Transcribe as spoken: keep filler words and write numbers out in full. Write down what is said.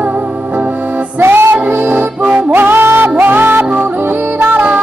C'est lui pour moi, moi pour lui dans la